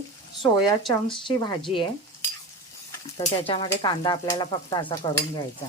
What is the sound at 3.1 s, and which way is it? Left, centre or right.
Stir, centre.